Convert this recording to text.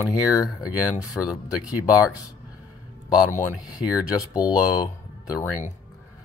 One here, again, for the key box. Bottom one here, just below the ring.